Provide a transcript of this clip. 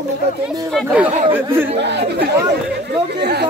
Detenido. No quieres.